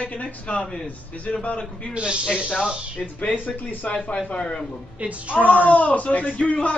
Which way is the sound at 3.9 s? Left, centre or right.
Left.